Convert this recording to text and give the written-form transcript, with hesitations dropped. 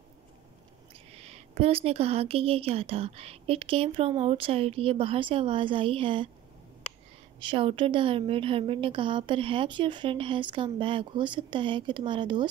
फिर उसने कहा कि ये क्या था? It came from outside, ये बाहर से आवाज़ आई है। Shouted the hermit, hermit ने कहा, Perhaps your friend has come back, हो सकता है कि तुम्हारा दोस्त।